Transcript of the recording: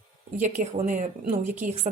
в яких вони, ну, в які їх.